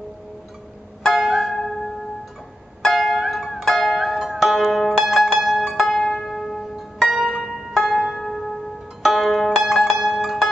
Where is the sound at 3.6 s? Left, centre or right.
Centre.